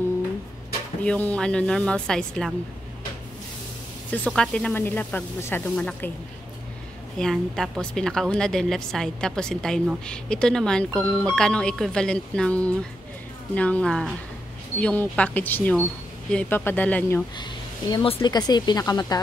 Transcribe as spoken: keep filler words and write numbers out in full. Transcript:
Yung ano, normal size lang. Susukatin naman nila pag masyadong malaki. Ayan, tapos pinakauna din left side, tapos hintayin mo. Ito naman kung magkano equivalent ng ng uh, yung package nyo, yung ipapadala nyo. Ayan, mostly kasi pinakamataas.